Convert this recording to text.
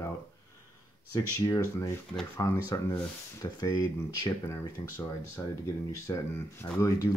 About 6 years, and they're finally starting to fade and chip and everything, so I decided to get a new set, and I really do